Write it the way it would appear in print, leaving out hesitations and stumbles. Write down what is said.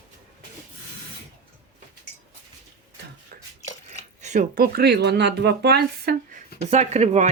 Так. Все, покрило на два пальця, закриваю.